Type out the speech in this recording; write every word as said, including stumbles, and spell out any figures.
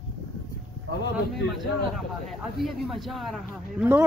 Sir में मजा आ रहा है, अभी अभी मजा आ रहा है। Not.